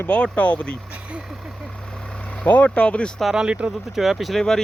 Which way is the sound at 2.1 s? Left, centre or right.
Centre.